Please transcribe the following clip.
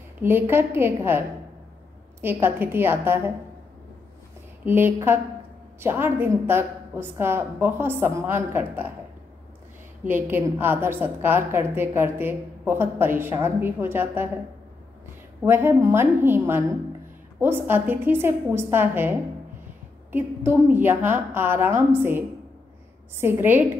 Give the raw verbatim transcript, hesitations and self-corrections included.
लेखक के घर एक अतिथि आता है। लेखक चार दिन तक उसका बहुत सम्मान करता है, लेकिन आदर सत्कार करते करते बहुत परेशान भी हो जाता है। वह मन ही मन उस अतिथि से पूछता है कि तुम यहाँ आराम से सिगरेट।